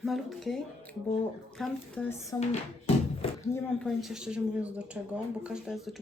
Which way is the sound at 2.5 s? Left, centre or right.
Centre.